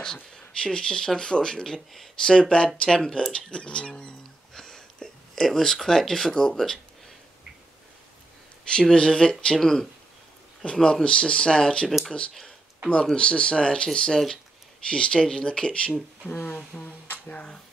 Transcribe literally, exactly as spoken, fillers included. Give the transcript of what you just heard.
She was just unfortunately so bad-tempered that it was quite difficult, but she was a victim of modern society because modern society said she stayed in the kitchen. Mm-hmm. Yeah.